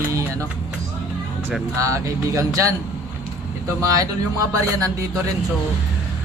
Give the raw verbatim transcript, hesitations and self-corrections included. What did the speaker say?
Ano, Diyan. ah, kaibigang Jan. Ito mga idol, yung mga barya nandito rin. So,